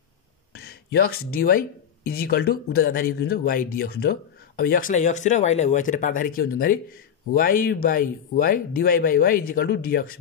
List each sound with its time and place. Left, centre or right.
0.5 s speech: left